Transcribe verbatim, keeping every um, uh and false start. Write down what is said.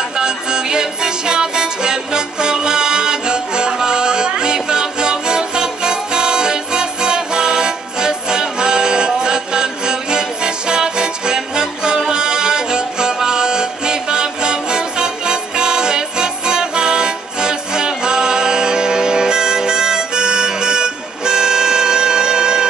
Tancujem se šátečkem dokola, dokola, my vám tomu zatleskáme zvesela, zvesela. Zatancujem se šátečkem dokola, dokola, my vám tomu zatleskáme zvesela, zvesela.